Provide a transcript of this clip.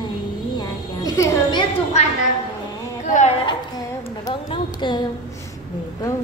Biết chụp ảnh à? Cười đấy. Mẹ bông nấu cơm, mẹ bông.